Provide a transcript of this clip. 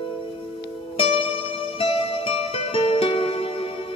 (no speech)